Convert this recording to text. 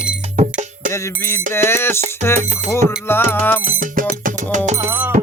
দেশ বিদেশে ঘুরলাম কত।